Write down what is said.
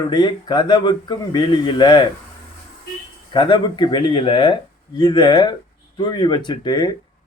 கதவுக்கும் வெளியில், கதவுக்கு வெளியில் இதை தூவி வச்சுட்டு.